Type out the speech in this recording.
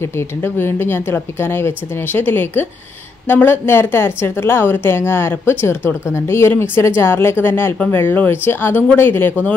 കിട്ടിയിട്ടുണ്ട്. വീണ്ടും ഞാൻ തിളപ്പിക്കാനായി വെച്ചതിന് ശേഷം ഇതിലേക്ക് നമ്മൾ നേരത്തെ അരച്ചെടുത്തുള്ള ആ ഒരു തേങ്ങ അരപ്പ് ചേർത്ത് കൊടുക്കുന്നുണ്ട്. ഈ ഒരു മിക്സിയുടെ ജാറിലേക്ക് തന്നെ അല്പം വെള്ളം ഒഴിച്ച് അതും കൂടെ ഇതിലേക്കൊന്ന്